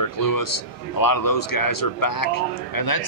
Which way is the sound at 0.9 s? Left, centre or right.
Left.